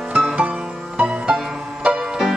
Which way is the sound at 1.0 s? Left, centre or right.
Centre.